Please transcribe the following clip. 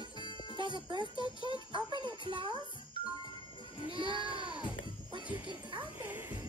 Does a birthday cake open and close? No. But you can open.